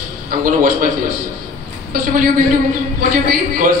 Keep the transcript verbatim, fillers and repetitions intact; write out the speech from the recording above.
I'm gonna wash my face. First of all, you're going to wash your face? Because.